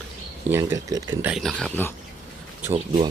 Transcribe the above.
อิหยังก็เกิดขึ้นได้เนาะครับเนาะ โชคดวง